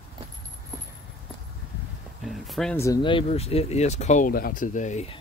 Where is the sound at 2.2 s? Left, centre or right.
Centre; by 5.2 s left.